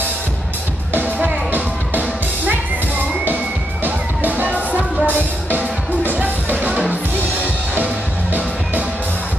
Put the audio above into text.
Okay, this next song is about somebody who just can't see.